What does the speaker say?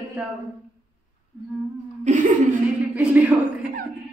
नीली पीली हो गई।